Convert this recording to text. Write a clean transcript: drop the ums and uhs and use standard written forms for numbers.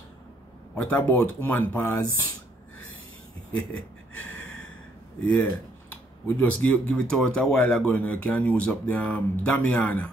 What about woman paws? Yeah. We just give it out a while ago, you know, you can use up the Damiana.